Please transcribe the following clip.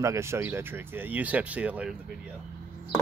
I'm not going to show you that trick yet. You just have to see that later in the video.